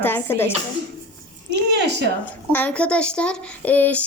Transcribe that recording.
Arkadaşlar. İyi yaşa. Arkadaşlar.